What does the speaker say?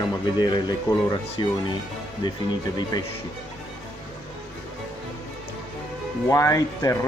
Andiamo a vedere le colorazioni definite dei pesci. White.